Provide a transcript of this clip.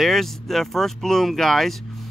There's the first bloom, guys.